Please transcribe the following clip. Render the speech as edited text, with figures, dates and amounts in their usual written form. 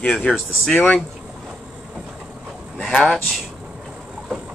Here's the ceiling and the hatch.